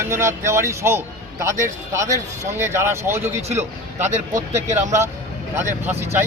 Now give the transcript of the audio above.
রবীন্দ্রনাথ তেওয়ারি সহ তাদের সঙ্গে যারা সহযোগী ছিল তাদের প্রত্যেকের আমরা তাদের ফাঁসি চাই।